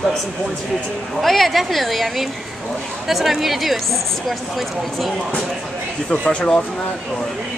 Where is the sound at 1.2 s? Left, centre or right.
Centre.